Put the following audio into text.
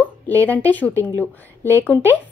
లేదంటే షూటింగ్లు, లేకుంటే.